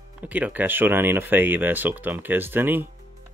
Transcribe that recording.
A kirakás során én a fejével szoktam kezdeni.